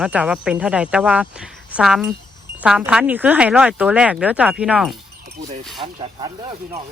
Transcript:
นาะจ้ะว่าเป็นเท่าใดแต่ว่า3,000นี่คือให้100ตัวแรกเด้อจ้ะพี่น้อง ผู้ใดทันกับทันเด้อพี่น้อง.